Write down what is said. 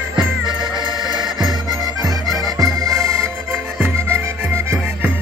(no speech)